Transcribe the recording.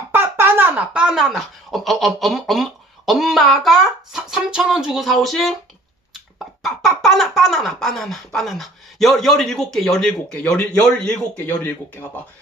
바나나, 바나나. 엄마가 3,000원 주고 사오신 바나나, 바나나, 바나나. 17개, 17개, 17개, 17개. 봐봐.